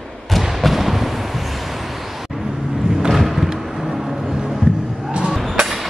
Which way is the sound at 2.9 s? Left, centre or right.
Centre.